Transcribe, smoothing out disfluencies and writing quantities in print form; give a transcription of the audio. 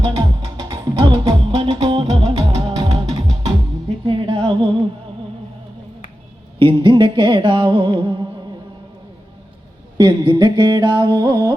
അവൾ കൊമ്പന് പോന്നവളാ. എന്തിന്റെ കേടാവോ, എന്തിന്റെ കേടാവോ, എന്തിന്റെ കേടാവോ?